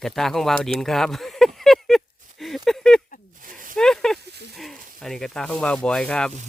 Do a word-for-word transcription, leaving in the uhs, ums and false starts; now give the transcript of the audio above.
กระตาของบาวดินครับ อันนี้กระตาของบาวบอยครับ